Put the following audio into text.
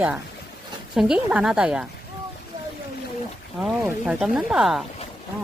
야, 전갱이 많아다, 야. 어우, 잘 잡는다.